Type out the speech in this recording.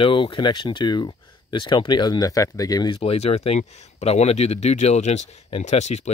No connection to this company other than the fact that they gave me these blades and everything, but I want to do the due diligence and test these blades.